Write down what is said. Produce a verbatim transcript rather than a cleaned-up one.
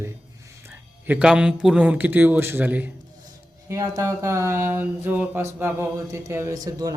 हे काम पूर्ण होऊन किती वर्ष झाले? हे आता का जवळपास बाबा होते त्यावेळेस दोन.